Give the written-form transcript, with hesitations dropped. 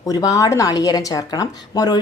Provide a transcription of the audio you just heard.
ഒരുപാട് നാളികേരം ചേർക്കണം.